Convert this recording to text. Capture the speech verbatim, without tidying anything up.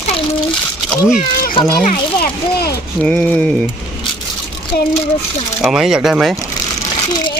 ใส่มือ อุ้ยอะไร เขามีหลายแบบด้วย เออ เป็นไดโนเสาร์ เอาไหมอยากได้ไหม สี